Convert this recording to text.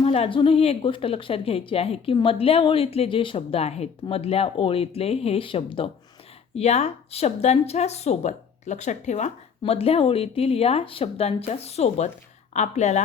तुम्हाला अजूनही एक गोष्ट लक्षात घ्यायची आहे की मधल्या ओळीतले जे शब्द आहेत, मधल्या ओळीतले हे शब्द या शब्दांच्या सोबत लक्षात ठेवा, मधल्या ओळीतील या शब्दांच्या सोबत आपल्याला.